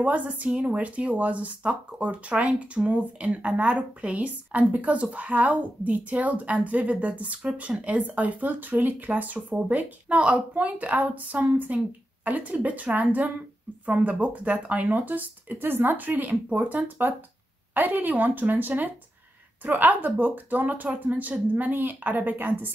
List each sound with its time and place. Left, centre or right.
0.0 s speech: right